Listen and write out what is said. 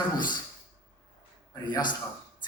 Русь. Переяслав.